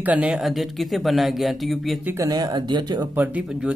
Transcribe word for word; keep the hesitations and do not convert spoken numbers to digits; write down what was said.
का नया अध्यक्ष किसे बनाया गया? तो यूपीएससी का नया अध्यक्ष प्रदीप जोशी।